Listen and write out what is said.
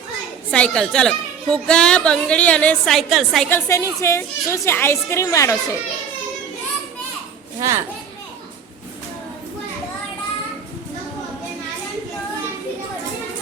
Cycle. ચાલો, ફુગ્ગા, બંગડી અને સાયકલ. સાયકલ શેની છે? શું છે? આઈસ્ક્રીમ વાળો છે. હા.